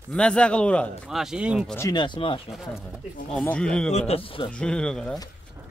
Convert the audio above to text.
Maza qilaveradi. Mana shu eng kichkinasi mana shu. Ammo o'ta sifat. Junini qara.